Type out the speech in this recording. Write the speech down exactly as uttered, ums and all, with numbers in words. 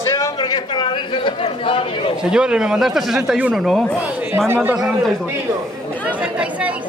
Señores, me mandaste sesenta y uno, ¿no? Me han mandado sesenta y dos. sesenta y seis.